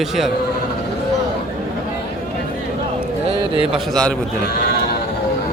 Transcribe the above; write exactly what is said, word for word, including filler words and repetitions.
বেশি হবে। এই রে, এই পাশে যাওয়ার বুদ্ধি নেই।